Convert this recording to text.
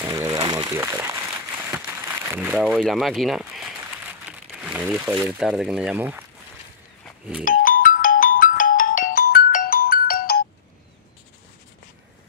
Ahí le damos aquí otra. Vendrá hoy la máquina. Me dijo ayer tarde que me llamó. Y